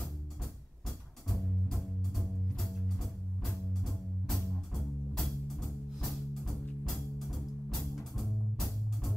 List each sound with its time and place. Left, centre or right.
1.3 s music: centre
3.4 s music: centre